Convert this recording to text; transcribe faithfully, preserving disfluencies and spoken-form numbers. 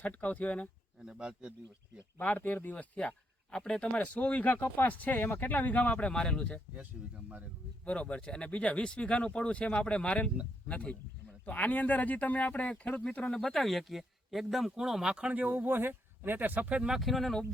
છંટકાવ થયો એને? એને બાર તેર દિવસ થયા. બાર તેર દિવસ થયા. આપણે તમારે સો વીઘા કપાસ છે, એમાં કેટલા વીઘામાં આપણે મારેલું છે? એસી વીઘા મારેલું છે. બરોબર છે. અને બીજા વીસ વીઘાનું પડું છે, એમાં આપણે મારેલ નથી. તો આની અંદર હજી તમે આપણે ખેડૂત મિત્રોને બતાવી શકીએ, એકદમ કૂણો માખણ જેવો ઊભો છે અને અત્યારે સફેદ માખીનો ને એનો.